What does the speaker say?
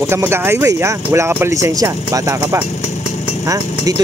Huwag kang mag-highway, ha? Wala ka pa lisensya. Bata ka pa. Ha? Dito.